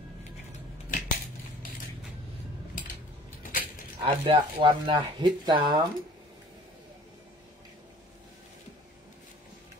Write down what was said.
Ada warna hitam.